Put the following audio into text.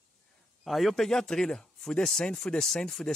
Aí eu peguei a trilha, fui descendo, fui descendo, fui descendo.